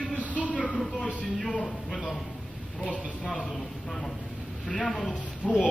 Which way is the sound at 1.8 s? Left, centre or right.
Centre.